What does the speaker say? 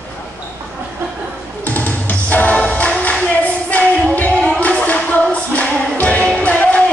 Yes, wait a minute, Mr. Postman. Wait, wait.